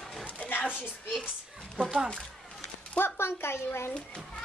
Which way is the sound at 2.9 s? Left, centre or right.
Left.